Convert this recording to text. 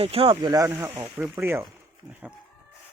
ชอบอยู่แล้วนะครับ ออกเปรี้ยวๆนะครับ